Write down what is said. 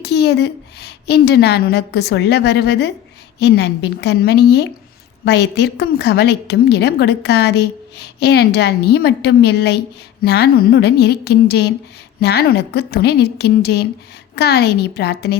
இன்று நான் உனக்கு சொல்ல வருவது, என் அன்பின் கண்மணியே, பயத்திற்கும் கவலைக்கும் இடம் கொடுக்காதே. ஏனென்றால் நீ மட்டும் இல்லை, நான் உன்னுடன் இருக்கின்றேன். நான் உனக்கு துணை நிற்கின்றேன். காலை நீ பிரார்த்தனை.